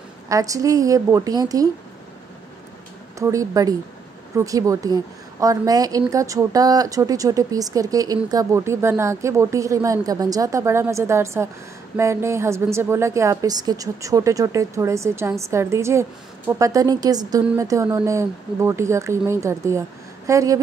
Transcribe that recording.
Actually ये बोटियाँ थी थोड़ी बड़ी रूखी बोटियाँ, और मैं इनका छोटे छोटे पीस करके इनका बोटी बना के बोटी कीमा इनका बन जाता, बड़ा मज़ेदार सा। मैंने हस्बैंड से बोला कि आप इसके छोटे छोटे थोड़े से चंक्स कर दीजिए। वो पता नहीं किस धुन में थे, उन्होंने बोटी का कीमा ही कर दिया। खैर ये भी।